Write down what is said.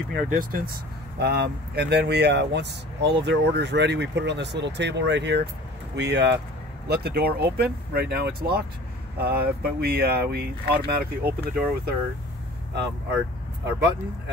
Keeping our distance. And then we, once all of their orders ready, we put it on this little table right here. We let the door open. Right now it's locked, but we automatically open the door with our button.